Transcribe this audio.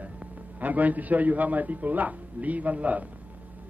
I'm going to show you how my people laugh, live and love.